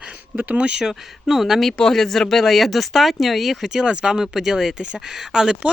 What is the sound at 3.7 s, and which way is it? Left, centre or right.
Speech, centre.